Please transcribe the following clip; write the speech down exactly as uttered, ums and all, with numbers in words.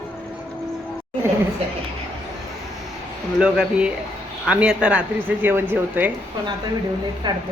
हम लोग अभी, आम्ही आता रात्रीचं जेवण जेवतोय. पण आता व्हिडिओ लेट काढतो.